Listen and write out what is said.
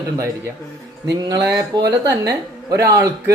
ഉണ്ടായിരിക്കാം. നിങ്ങളെ പോലെ തന്നെ ഒരാൾക്ക്.